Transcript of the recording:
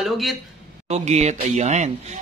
Lugit. Lugit, ayan.